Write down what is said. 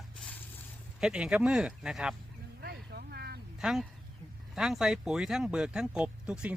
เฮ็ดเองกับมือนะครับ 1 ไร่ 2 งาน ทั้งใส่ปุ๋ยทั้งเบิกทั้งกบทุกสิ่ง